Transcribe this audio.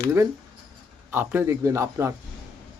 দেবেন। আপনি দেখবেন আপনার।